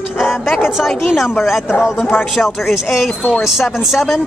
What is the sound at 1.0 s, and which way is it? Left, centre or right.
Speech, centre.